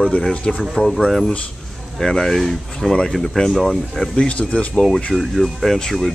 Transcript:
That has different programs, and someone I can depend on. At least at this moment, your answer would